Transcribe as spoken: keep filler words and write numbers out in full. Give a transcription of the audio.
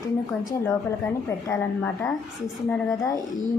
కొంచెం లోపల కానీ పెట్టాలన్నమాట. చూస్తున్నారు కదా, ఈ.